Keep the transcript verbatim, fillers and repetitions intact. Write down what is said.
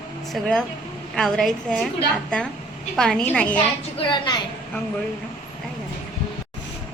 सगळं आवरायचं आहे आता. पाणी नाही आहे. चिकडा नाही. आंघोळीला काय करायचं?